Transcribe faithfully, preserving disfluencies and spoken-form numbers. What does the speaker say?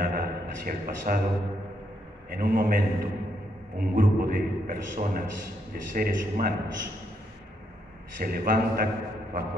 Hacia el pasado, en un momento, un grupo de personas, de seres humanos, se levanta bajo.